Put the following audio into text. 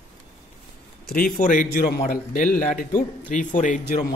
3480 model, Dell Latitude 3480.